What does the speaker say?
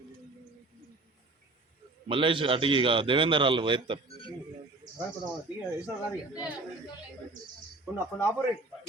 మల్లేష్ అటు ఇక దేవేందర్ వాళ్ళు వైస్తారు. కొన్ని.